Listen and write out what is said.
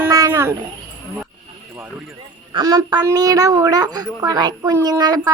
അണ്ണാനുണ്ട്. അമ്മ പന്നിയുടെ കൂടെ കുറെ കുഞ്ഞുങ്ങൾ.